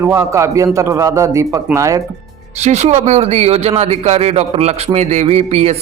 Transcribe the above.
ನಿರ್ವಾಹಕ ಅಭಿಯಂತರರಾದ ದೀಪಕ್ ನಾಯಕ್, ಶಿಶು ಅಭಿವೃದ್ಧಿ ಯೋಜನಾಧಿಕಾರಿ ಡಾಕ್ಟರ್ ಲಕ್ಷ್ಮೀದೇವಿ, PS.